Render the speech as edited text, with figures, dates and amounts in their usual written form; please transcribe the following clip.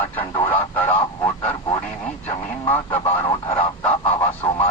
ચંડોળા તળાવ વોટર બોડીની જમીનમાં દબાણો ધરાવતા આવાસોમાં.